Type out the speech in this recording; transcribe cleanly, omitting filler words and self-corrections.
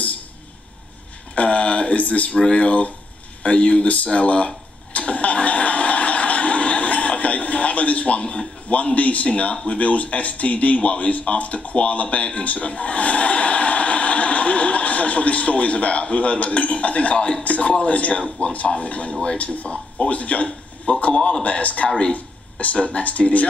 Is this real? Are you the seller? Okay, how about this one? 1D singer reveals STD worries after koala bear incident. Who wants to tell us what this story is about? Who heard about this one? I think I said a joke one time and it went way too far. What was the joke? Well, koala bears carry a certain STD.